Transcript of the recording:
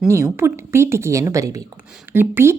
ನೀವು ಪೀಠಿಕೆಯನ್ನು ಬರೀಬೇಕು. ಈ.